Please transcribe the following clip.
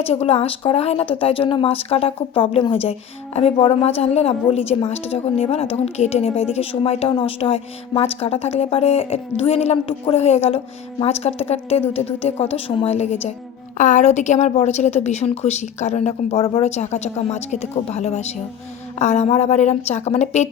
ওগুলো আঁশ করা হয় না তো, তাই জন্য মাছ কাটা খুব প্রবলেম হয়ে যায়। আমি বড় মাছ আনলে না বলি যে মাছটা যখন নেবা না তখন কেটে নেবা, এদিকে সময়টাও নষ্ট হয়। মাছ কাটা থাকলে পারে ধুয়ে নিলাম টুক করে হয়ে গেল, মাছ কাটতে কাটতে ধুতে ধুতে কত সময় লেগে যায়। আর ওদিকে আমার বড় ছেলে তো ভীষণ খুশি, কারণ এরকম বড় বড় চাকা চাকা মাছ খেতে খুব ভালোবাসে ও। আর আমার আবার এরকম চাকা মানে পেট।